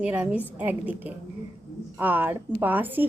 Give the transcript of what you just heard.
নিরামিষ একদিকে, আর বাসি।